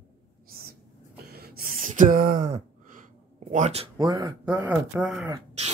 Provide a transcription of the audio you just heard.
Stop. What? Where? Ah, ah.